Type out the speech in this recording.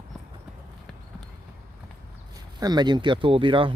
Nem megyünk ki a Tóbira,